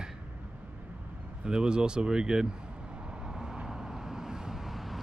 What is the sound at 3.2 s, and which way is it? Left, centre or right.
Vehicle, centre.